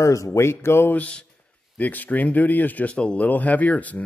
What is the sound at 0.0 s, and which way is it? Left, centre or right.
Speech, left.